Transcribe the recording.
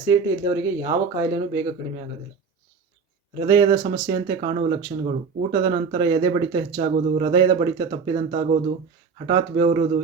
Acidity ಇದ್ದವರಿಗೆ ಯಾವ ಕಾಯಿಲೆಯೂ ಬೇಗ ಕಡಿಮೆ ಆಗೋದಿಲ್ಲ. ಹೃದಯದ ಸಮಸ್ಯೆಯಂತೆ ಕಾಣುವ ಲಕ್ಷಣಗಳು: ಊಟದ ನಂತರ ಎದೆ ಬಡಿತ ಹೆಚ್ಚಾಗುವುದು, ಹೃದಯದ ಬಡಿತ ತಪ್ಪಿದಂತಾಗುವುದು, ಹಠಾತ್ ಬೆವರುವುದು.